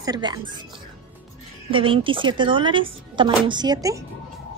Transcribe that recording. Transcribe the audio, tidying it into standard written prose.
Ser Vans de $27, tamaño 7.